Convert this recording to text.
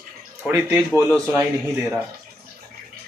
थोड़ी तेज़ बोलो, सुनाई नहीं दे रहा।